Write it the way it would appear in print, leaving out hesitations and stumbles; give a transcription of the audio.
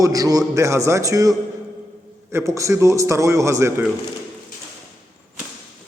Проводжу дегазацію епоксиду старою газетою.